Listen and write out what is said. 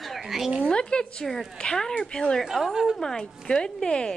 Look at your caterpillar. Oh my goodness.